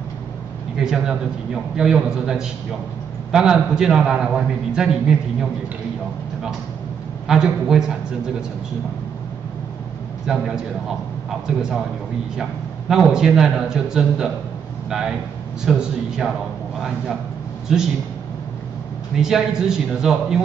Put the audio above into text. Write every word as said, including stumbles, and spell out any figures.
你可以像这样就停用，要用的时候再启用。当然不见得要拿来外面，你在里面停用也可以哦，有没有？它就不会产生这个程式码。这样了解了哈。好，这个稍微留意一下。那我现在呢，就真的来测试一下咯。我们按一下执行。你现在一执行的时候，因为